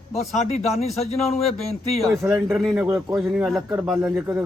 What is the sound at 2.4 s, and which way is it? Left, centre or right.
Speech, centre.